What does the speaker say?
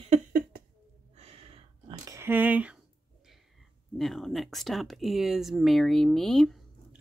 Okay. Now, next up is Marry Me.